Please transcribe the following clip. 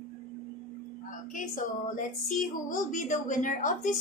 Okay, so let's see who will be the winner of this